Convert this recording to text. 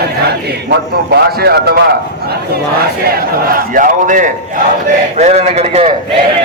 ಮತ್ತು ಭಾಷೆ ಅಥವಾ ಯಾವುದೇ ಪ್ರೇರಣೆಗಳಿಗೆ.